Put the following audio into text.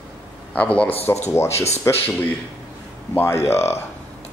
I have a lot of stuff to watch, especially my